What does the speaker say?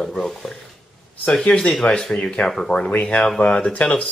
Real quick. So here's the advice for you, Capricorn. We have the Ten of